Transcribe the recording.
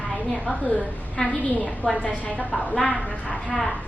ายเนี่ยก็คือทางที่ดีเนี่ยควรจะใช้กระเป๋าลากนะคะ ถ้า